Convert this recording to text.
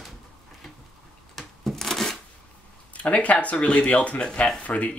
I think cats are really the ultimate pet for the